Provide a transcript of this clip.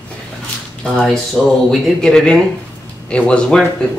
Alright, so we did get it in. It was worth it.